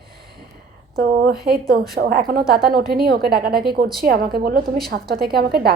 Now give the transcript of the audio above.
তো এই তো এখনও তাতান ওঠেনি, ওকে ডাকাডাকি করছি। আমাকে বললো তুমি 7টা থেকে আমাকে ডাক।